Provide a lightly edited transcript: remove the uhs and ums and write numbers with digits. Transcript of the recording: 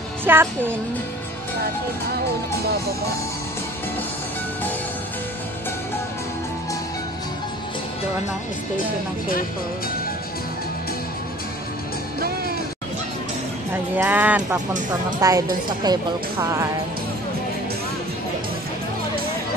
Sha Tin. Sa atin, oo, nakabababa. Doon ang station ng cable. Ayan, papunta na tayo dun sa cable car.